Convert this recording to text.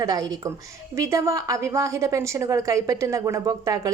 ായിരിക്കും. വിധവ, അവിവാഹിത പെൻഷനുകൾ കൈപ്പറ്റുന്ന ഗുണഭോക്താക്കൾ.